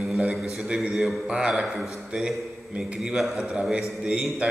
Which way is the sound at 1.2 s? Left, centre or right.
Centre.